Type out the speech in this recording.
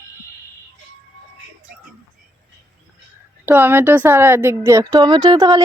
Tomato ছাড়া এদিক দিয়ে টমেটো তো খালি।